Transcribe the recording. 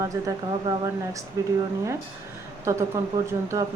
মাঝে দেখা হবে আবার নেক্সট ভিডিও নিয়ে। ততক্ষণ পর্যন্ত।